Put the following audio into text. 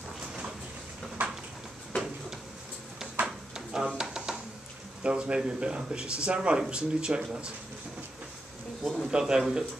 That was maybe a bit ambitious. Is that right? Will somebody check that? What we got there, we got.